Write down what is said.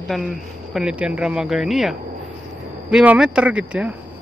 Dan penelitian Dramaga ini ya 5 meter gitu ya.